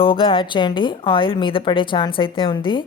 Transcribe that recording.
స్లోగా యాడ్ చేయండి, ఆయిల్ మీద పడే ఛాన్స్ అయితే ఉంది.